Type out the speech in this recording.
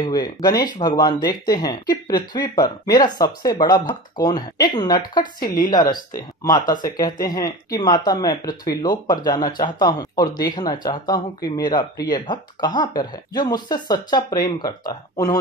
हुए गणेश भगवान देखते हैं कि पृथ्वी पर मेरा सबसे बड़ा भक्त कौन है। एक नटखट सी लीला रचते हैं। माता से कहते हैं कि माता, मैं पृथ्वी लोक पर जाना चाहता हूँ और देखना चाहता हूँ कि मेरा प्रिय भक्त कहाँ पर है जो मुझसे सच्चा प्रेम करता है। उन्होंने।